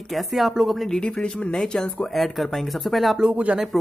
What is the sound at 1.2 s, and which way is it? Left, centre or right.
Speech, left.